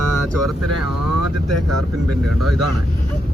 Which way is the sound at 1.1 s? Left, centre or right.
Right.